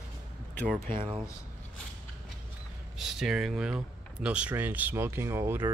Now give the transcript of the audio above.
Door panels, steering wheel, no strange smoking or odor.